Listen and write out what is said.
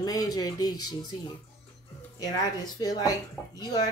Major addictions here. And I just feel like you are.